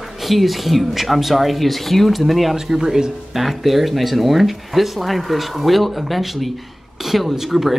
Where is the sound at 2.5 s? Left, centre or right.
Centre.